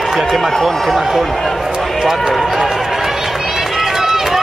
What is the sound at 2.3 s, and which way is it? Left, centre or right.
Run, centre.